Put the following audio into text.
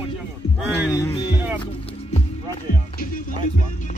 Really? Roger, nice one.